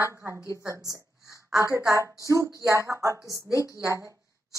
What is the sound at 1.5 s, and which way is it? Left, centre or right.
A woman's voice, right.